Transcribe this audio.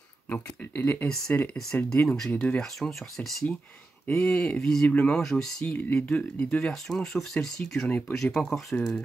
Donc les SL, SLD, donc j'ai les deux versions sur celle-ci. Et visiblement, j'ai aussi les deux versions, sauf celle-ci que j'ai pas encore.